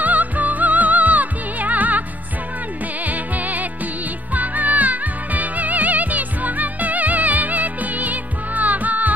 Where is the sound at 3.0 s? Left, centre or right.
Right.